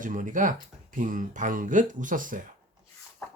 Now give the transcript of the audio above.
아주머니가 빙 방긋 웃었어요.